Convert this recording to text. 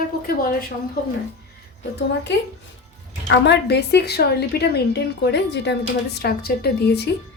পক্ষে বলা সম্ভব নয়। তো তোমাকে আমার বেসিক স্বরলিপিটা মেনটেন করে, যেটা আমি তোমাদের স্ট্রাকচারটা দিয়েছি।